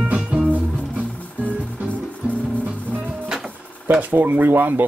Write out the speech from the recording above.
Fast forward and rewind both.